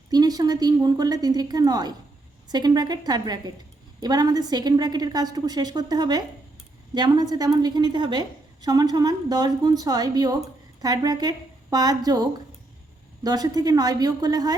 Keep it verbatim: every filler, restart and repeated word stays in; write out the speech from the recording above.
তিনের সঙ্গে তিন গুণ করলে তিন ত্রিক্ষা নয়, second bracket, third bracket. এবার আমাদের সেকেন্ড ব্র্যাকেটের কাজটুকু শেষ করতে হবে। যেমন আছে তেমন লিখে নিতে হবে। সমান সমান দশ গুণ ছয় বিয়োগ থার্ড ব্র্যাকেট পাঁচ যোগ দশের থেকে নয় বিয়োগ করলে হয়।